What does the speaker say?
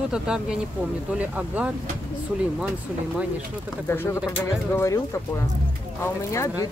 Что-то там, я не помню, то ли Агат, Сулейман, Сулеймани, что-то такое. Да, что за продавец говорил такое? А у меня